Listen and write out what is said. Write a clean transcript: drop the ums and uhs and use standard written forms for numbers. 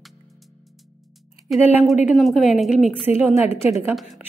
ഇതെല്ലാം കൂടിയിട്ട് നമുക്ക് വേണമെങ്കിൽ മിക്സിയിൽ ഒന്ന് അടിച്ചെടുക്കാം.